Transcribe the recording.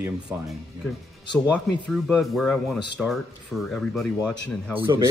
Fine. Okay. So walk me through, Bud, where I want to start for everybody watching and how we just